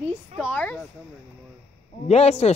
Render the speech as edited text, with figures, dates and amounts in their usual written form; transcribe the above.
These stars? Yes, they're.